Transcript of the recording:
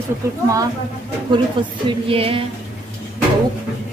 Oturtma, kuru fasulye, tavuk.